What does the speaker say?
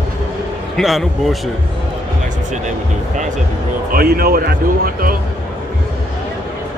Nah, no bullshit. Like some shit they would do. Concept be real. Oh, you know what I do want though?